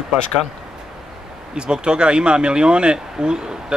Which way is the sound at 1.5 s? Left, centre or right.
Right.